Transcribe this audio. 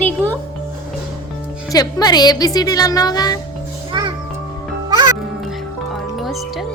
నీకు చెప్పు మరి, ఏబిసిడీలు అన్నావుగా. ఆల్మోస్ట్.